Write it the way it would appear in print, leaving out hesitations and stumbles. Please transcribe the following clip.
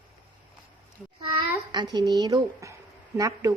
ค่ะ อ่ะทีนี้ลูกนับดู